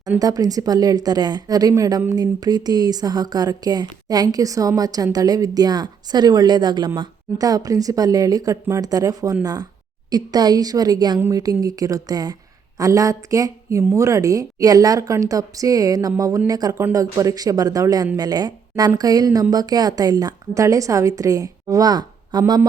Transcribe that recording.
ಅಂತ ಪ್ರಿನ್ಸಿಪಲ್ ಹೇಳ್ತಾರೆ. ಸರಿ ಮೇಡಮ್, ನಿನ್ನ ಪ್ರೀತಿ ಸಹಕಾರಕ್ಕೆ thank you so much ಅಂತಾಳೆ ವಿದ್ಯಾ. ಸರಿ, ಒಳ್ಳೇದಾಗ್ಲಮ್ಮ ಅಂತ ಪ್ರಿನ್ಸಿಪಲ್ ಹೇಳಿ ಕಟ್ ಮಾಡ್ತಾರೆ ಫೋನ್ನ. ಇತ್ತ ಈಶ್ವರಿ ಗ್ಯಾಂಗ್ ಮೀಟಿಂಗ್ ಇಕ್ಕಿರುತ್ತೆ. ಅಲ್ಲ ಅತ್ಗೆ, ಈ ಮೂರಡಿ ಎಲ್ಲಾರ ಕಣ್ ತಪ್ಪಿಸಿ ನಮ್ಮವನ್ನೇ ಕರ್ಕೊಂಡೋಗಿ ಪರೀಕ್ಷೆ ಬರ್ದವಳೆ ಅಂದಮೇಲೆ ನನ್ನ ಕೈಲಿ ನಂಬೋಕೆ ಆತ ಇಲ್ಲ ಅಂತಾಳೆ ಸಾವಿತ್ರಿ. ಅವ್ವ, ಅಮ್ಮಮ್ಮ.